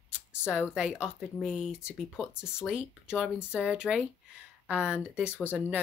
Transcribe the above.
So they offered me to be put to sleep during surgery, and this was a no.